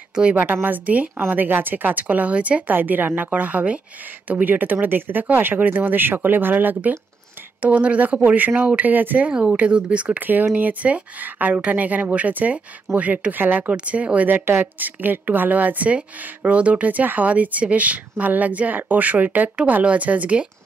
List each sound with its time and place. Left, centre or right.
0.1 s a woman's voice: right
0.5 s speech: right
2.3 s speech: right
2.7 s speech: right
3.3 s speech: right
7.6 s speech: right
9.3 s speech: right
13.8 s speech: right
14.3 s a woman's voice: right
14.8 s speech: right